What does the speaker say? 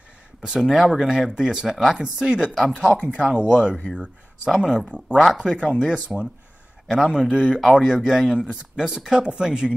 But so now we're going to have this, and I can see that I'm talking kind of low here. So I'm going to right click on this one, and I'm going to do audio gain. And there's a couple things you can